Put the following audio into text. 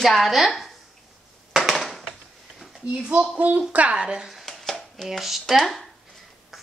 E vou colocar esta, que